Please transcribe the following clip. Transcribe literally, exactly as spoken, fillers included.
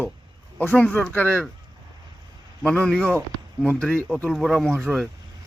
অসম সরকারের মাননীয় মন্ত্রী অতুল বরা মহাশয়।